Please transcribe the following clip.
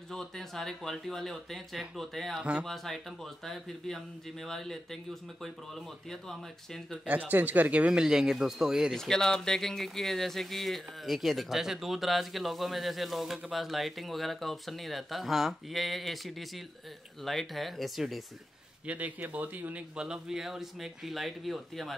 जो होते हैं सारे क्वालिटी वाले होते हैं, चेक्ड होते हैं। आपके पास आइटम पहुंचता है फिर भी हम जिम्मेवारी लेते हैं कि उसमें कोई प्रॉब्लम होती है तो हम एक्सचेंज करके भी मिल जाएंगे दोस्तों। ये इसके अलावा आप देखेंगे कि जैसे कि एक ये दिखा, जैसे दूर दराज के लोगों में, जैसे लोगों के पास लाइटिंग वगैरह का ऑप्शन नहीं रहता। हाँ। ये AC DC light है, AC DC। ये देखिए बहुत ही यूनिक बल्ब भी है और इसमें एक टी लाइट भी होती है हमारे।